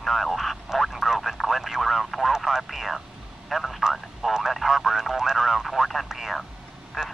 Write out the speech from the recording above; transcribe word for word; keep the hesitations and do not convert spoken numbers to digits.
Niles, Morton Grove and Glenview around four oh five p m. Evanston, Wilmette Harbor and Wilmette around four ten p m. This